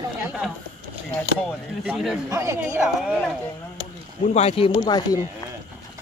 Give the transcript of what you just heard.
เอาอย่างนี้เหรอ วุ่นวายทีมวุ่นวายทีม